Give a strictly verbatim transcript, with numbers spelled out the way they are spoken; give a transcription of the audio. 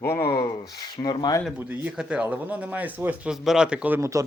Воно нормально буде їхати, але воно не має свойства збирати, коли мотор.